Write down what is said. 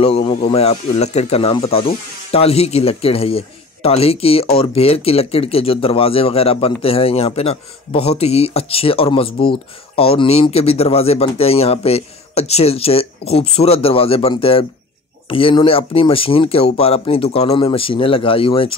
लोगों को मैं आप लकड़ का नाम बता दूं, टाली की लकड़ है ये। टाली की और बेर की लकड़ के जो दरवाज़े वगैरह बनते हैं यहाँ पे ना, बहुत ही अच्छे और मज़बूत। और नीम के भी दरवाज़े बनते हैं यहाँ पे, अच्छे अच्छे खूबसूरत दरवाज़े बनते हैं। ये इन्होंने अपनी मशीन के ऊपर अपनी दुकानों में मशीनें लगाई हुई हैं।